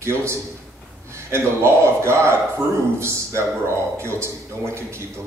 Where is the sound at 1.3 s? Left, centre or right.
Right.